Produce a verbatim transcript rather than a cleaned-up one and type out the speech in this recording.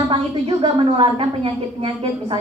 Itu juga menularkan penyakit-penyakit, misalnya.